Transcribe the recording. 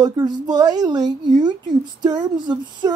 Fuckers violate YouTube's terms of service.